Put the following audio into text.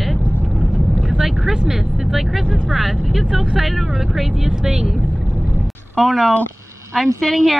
It's like Christmas. It's like Christmas for us. We get so excited over the craziest things. Oh no. I'm sitting here.